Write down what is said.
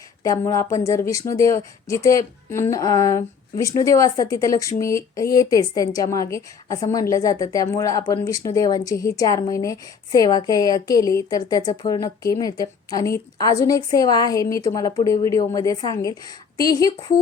त्यामुळं आपण जर विष्णुदेव जिथे विष्णुदेव असतात तिथे लक्ष्मी येतेच त्यांच्या मागे असं म्हणलं जातं. त्यामुळं आपण विष्णुदेवांची ही 4 महिने सेवा केली तर त्याचं फळ नक्की मिळते. आणि अजून एक सेवा आहे, मी तुम्हाला पुढे व्हिडिओमध्ये सांगेल, तीही खूप.